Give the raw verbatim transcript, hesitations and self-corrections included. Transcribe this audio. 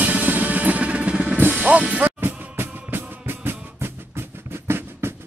(no speech)